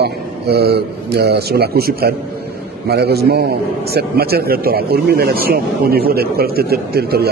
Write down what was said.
Sur la Cour suprême. Malheureusement, cette matière électorale, hormis l'élection au niveau des collectivités territoriales,